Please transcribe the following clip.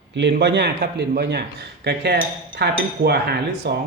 เล่นบ่ยากครับเล่นบ่ยากก็แค่ถ้าเป็นขัว5หรือ2